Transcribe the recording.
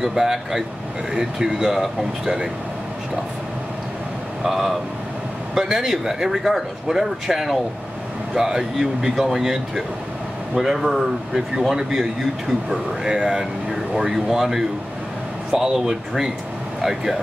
Go back into the homesteading stuff. But in any event, regardless, whatever channel you would be going into, whatever, if you want to be a YouTuber or you want to follow a dream, I guess.